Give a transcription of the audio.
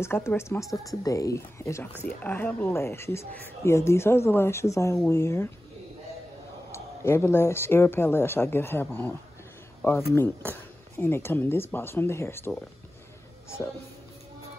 Just got the rest of my stuff today. As y'all can see, I have lashes. Yes, these are the lashes I wear. Every pair of lash I have on are mink. And they come in this box from the hair store. So.